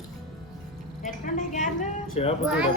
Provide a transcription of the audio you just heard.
ఎట్లున్నాయి గారెలు? చేప.